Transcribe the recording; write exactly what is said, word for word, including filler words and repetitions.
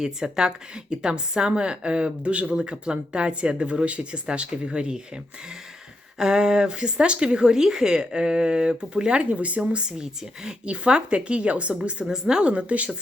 Так, і там саме е, дуже велика плантація, де вирощують фісташкові горіхи. Е, Фісташкові горіхи е, популярні в усьому світі. І факт, який я особисто не знала, на те, що